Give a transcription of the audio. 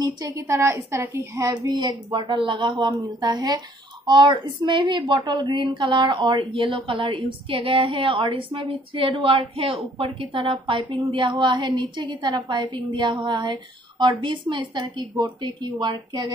नीचे की तरह इस तरह की हैवी एक बॉर्डर लगा हुआ मिलता है और इसमें भी bottle green colour और yellow colour use किया गया है और इसमें भी थ्रेड वर्क है। ऊपर की तरफ पाइपिंग दिया हुआ है, नीचे की तरफ पाइपिंग दिया हुआ है और बीच में इस तरह की गोटे की वर्क किया गया।